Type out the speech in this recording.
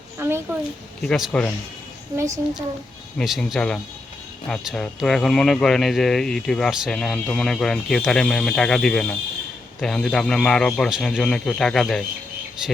আমি করি। কি কাজ করেন? মেশিন চালাই। মেশিন চালান। আচ্ছা, তো এখন মনে করেন এই যে ইউটিউবে আসছেন, এখন তো মনে করেন কেউ তার এমনি এমনি টাকা দিবে না। তো এখন যদি আপনার মার অপারেশনের জন্য কেউ টাকা দেয়, সে